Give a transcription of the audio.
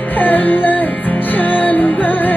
Headlights shining bright.